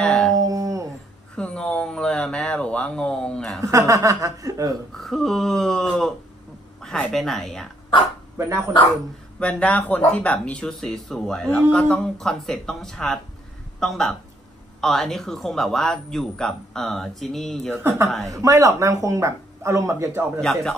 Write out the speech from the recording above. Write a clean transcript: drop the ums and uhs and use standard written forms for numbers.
ง คืองงเลยอะแม่แบบว่างงอ่ะ เออ คือหายไปไหนอ่ะ แวนด้าคนเดิม แวนด้าคนที่แบบมีชุดสวยๆ แล้วก็ต้องคอนเซ็ปต์ต้องชัด ต้องแบบอ๋ออันนี้คือคงแบบว่าอยู่กับจีนี่เยอะเกินไป ไม่หรอกนางคงแบบอารมณ์แบบอยากจะออกไปจาก อยากจะ